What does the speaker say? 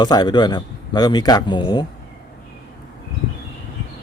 เราใส่ไปด้วยนะครับ แล้วก็มีกากหมู